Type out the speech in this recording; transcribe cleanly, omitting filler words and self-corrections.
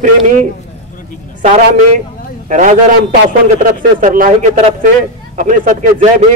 प्रेमी सारा में राजाराम पासवान के तरफ से, सरलाही के तरफ से अपने सबके जय भीम।